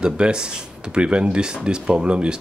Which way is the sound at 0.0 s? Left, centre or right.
Centre.